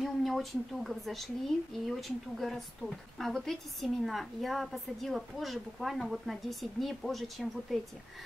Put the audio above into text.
Они у меня очень туго взошли и очень туго растут. А вот эти семена я посадила позже, буквально вот на 10 дней позже, чем вот эти.